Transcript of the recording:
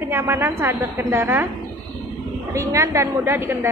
Kenyamanan saat berkendara, ringan dan mudah dikendarai.